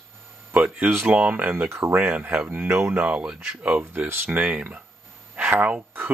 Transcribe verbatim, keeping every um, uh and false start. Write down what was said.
But Islam and the Quran have no knowledge of this name. How could